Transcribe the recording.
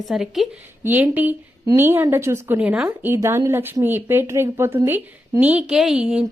సరికి ఏంటి నీ అండ చూసుకునేనా ఈ ధాన్యలక్ష్మి పేటరేగిపోతుంది, నీకే ఈ